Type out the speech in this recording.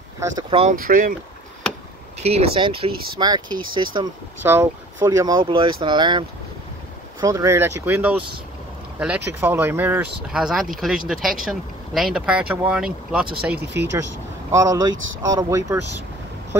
Has the chrome trim, keyless entry, smart key system, so fully immobilised and alarmed. Front and rear electric windows, electric fold mirrors, has anti-collision detection, lane departure warning, lots of safety features, auto lights, auto wipers,